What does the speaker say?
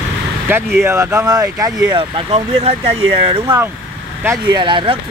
Cá dìa bà con ơi, cá dìa, bà con biết hết cá dìa rồi đúng không? Cá dìa là rất.